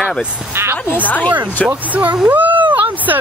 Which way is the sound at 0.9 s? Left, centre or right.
Left.